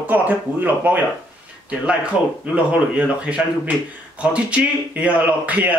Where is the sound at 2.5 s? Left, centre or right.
Centre.